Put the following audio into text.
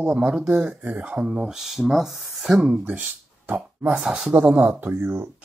はまるで反応しませんでした。まあさすがだなという。